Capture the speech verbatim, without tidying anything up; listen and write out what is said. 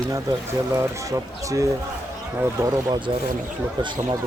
ঝিনাইদহ জেলার সবচেয়ে বড় বাজার, অনেক লোকের সমাগম।